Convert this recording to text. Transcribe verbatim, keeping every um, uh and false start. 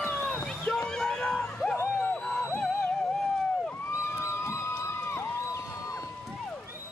Don't let up! Don't let up!